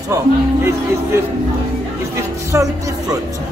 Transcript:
Top. It's just so different.